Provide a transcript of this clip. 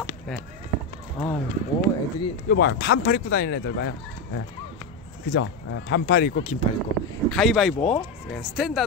네. 아유, 뭐 애들이 이거 봐요. 반팔 입고 다니는 애들 봐요. 네. 그죠? 예, 반팔 입고 긴팔 입고. 가위바위보. 예, 스탠다드.